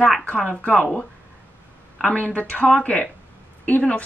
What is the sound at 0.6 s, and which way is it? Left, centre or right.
Speech, left.